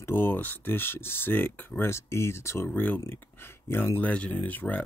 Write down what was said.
Stores. This shit sick. Rest easy to a real nigga. Young legend in his rap.